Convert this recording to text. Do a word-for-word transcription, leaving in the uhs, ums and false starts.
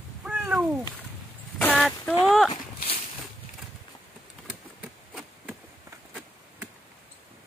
Belum. Satu.